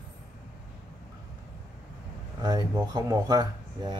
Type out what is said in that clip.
Đây, 101 ha. Và.